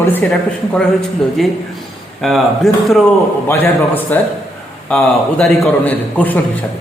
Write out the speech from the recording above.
Policy adaptation করা হয়েছিল যে বৃহত্তর বাজার ব্যবস্থার উদারীকরণের কৌশল হিসাবে।